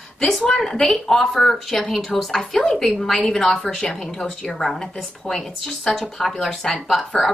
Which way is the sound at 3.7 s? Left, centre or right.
Centre.